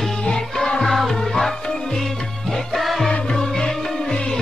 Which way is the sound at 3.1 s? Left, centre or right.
Left.